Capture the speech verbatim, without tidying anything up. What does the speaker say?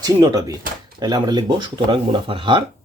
চিহ্নটা দিয়ে। তাহলে আমরা লিখবো সুতরাং মুনাফার হার।